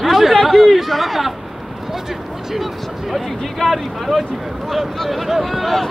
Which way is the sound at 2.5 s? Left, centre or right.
Centre.